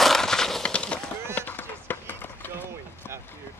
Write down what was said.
Your ass just keeps going after your.